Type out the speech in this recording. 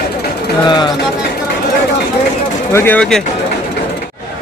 Okay okay.